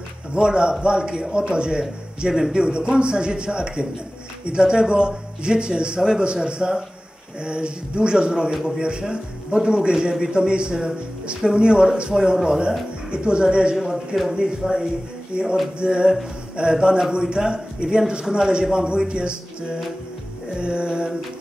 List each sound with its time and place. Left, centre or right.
0.3 s speech: right
13.7 s a sound: centre
14.6 s speech: centre
15.3 s speech: right
20.5 s speech: right